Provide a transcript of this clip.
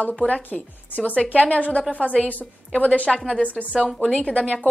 Por aqui. Se você quer me ajuda para fazer isso, eu vou deixar aqui na descrição o link da minha